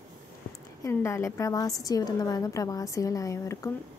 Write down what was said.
എന്താല്ലേ പ്രവാസ ജീവിതം എന്ന് പറയുന്നത് പ്രവാസികളായവർക്കും.